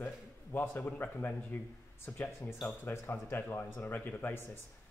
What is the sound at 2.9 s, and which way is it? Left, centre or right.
Speech, left.